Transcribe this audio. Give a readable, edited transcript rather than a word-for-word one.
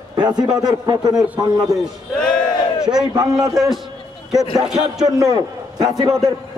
ফ্যাসিবাদের পতনের বাংলাদেশ, সেই বাংলাদেশকে দেখার জন্য ফ্যাসিবাদের।